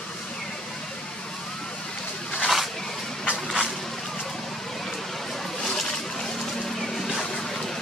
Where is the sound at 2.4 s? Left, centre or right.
Centre.